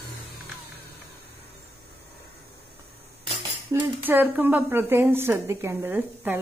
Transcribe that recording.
ഇത് ചേർക്കുമ്പോൾ പ്രത്യേകം ശ്രദ്ധിക്കേണ്ടത്